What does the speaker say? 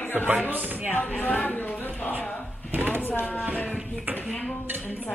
The pipes. Yeah. And then also they would keep the candles inside.